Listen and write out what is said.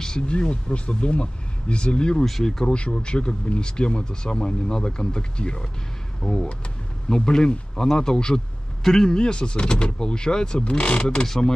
Сиди вот просто дома, изолируйся и, короче, вообще как бы ни с кем это самое не надо контактировать. Вот. Но, блин, она-то уже 3 месяца теперь, получается, будет вот этой.